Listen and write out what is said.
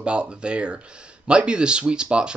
About there. Might be the sweet spot for